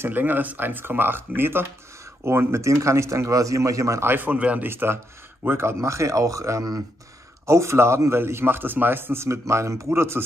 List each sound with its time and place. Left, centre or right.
0.0 s speech: right
4.0 s speech: right
4.3 s speech: right
4.6 s speech: right
7.4 s speech: right